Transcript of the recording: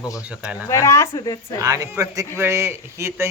बघू शकायला. बरं, असू देत चल. आणि प्रत्येक वेळी ही तर.